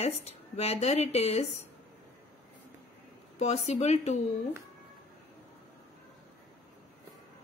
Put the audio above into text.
Whether it is possible to